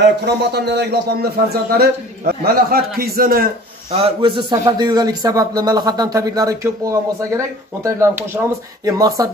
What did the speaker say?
Quronbotam Nalagul opamning farzandlari Malahat qizini o'zi safarda yurganligi sababli Malahatdan tabriklari ko'p bo'lgan bo'lsa kerak, uni tabriklarini qo'shamiz. Maqsad.